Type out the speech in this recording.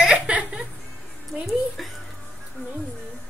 Maybe? Maybe.